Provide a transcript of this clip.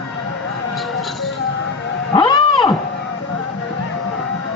ఆ!